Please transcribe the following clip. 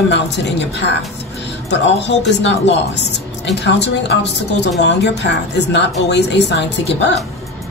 Mountain in your path, but all hope is not lost. Encountering obstacles along your path is not always a sign to give up.